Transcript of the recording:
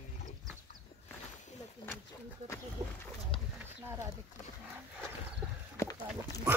तिलक शुरू करते हैं। राधे कृष्णा, राधे कृष्णा, गोपाल।